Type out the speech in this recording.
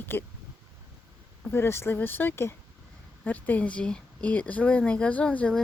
Виросли високі гортензії і зелений газон, зелений.